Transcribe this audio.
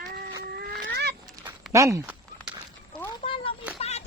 นั่น โอ้บ้านเรามีปลา